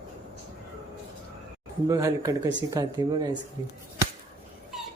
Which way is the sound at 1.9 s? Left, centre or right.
Centre.